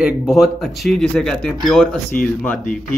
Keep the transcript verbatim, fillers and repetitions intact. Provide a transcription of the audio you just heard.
एक बहुत अच्छी, जिसे कहते हैं प्योर असील मादी, ठीक।